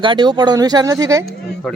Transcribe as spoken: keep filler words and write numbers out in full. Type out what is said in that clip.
ગાડી ઉપાડવાનો વિચાર નથી કઈ? થોડી.